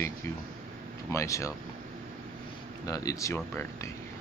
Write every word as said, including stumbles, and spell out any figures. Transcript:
Thank you to myself that it's your birthday.